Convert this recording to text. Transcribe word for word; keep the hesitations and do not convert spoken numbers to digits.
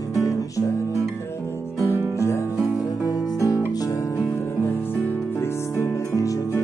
Ke luchar otra vez, luchar otra vez, luchar otra vez. Cristo me dijo.